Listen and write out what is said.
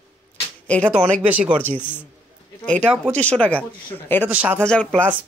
এটা তো অনেক বেশি গর্জিয়াস। এটাও 2500 টাকা। এটা তো 7000 প্লাস।